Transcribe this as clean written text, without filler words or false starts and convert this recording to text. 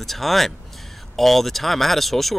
The time. All the time. I had a social